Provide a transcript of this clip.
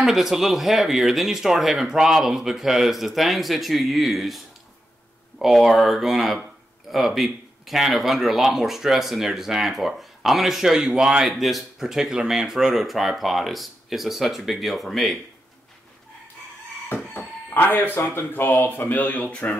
That's a little heavier, then you start having problems because the things that you use are going to be kind of under a lot more stress than they're designed for. I'm going to show you why this particular Manfrotto tripod is such a big deal for me. I have something called familial tremor.